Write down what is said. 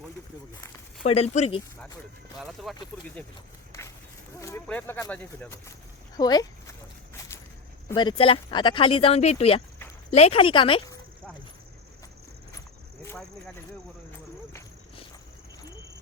पडल पुरगी. नाही पडत. मला तर वाटतं पुरगी जिंकली. मी प्रयत्न करणार जिंकण्याचा. होय, बरं चला, आता खाली जाऊन भेटूया. लय खाली काम आहे. हे पाईप निघाले ग वर वर.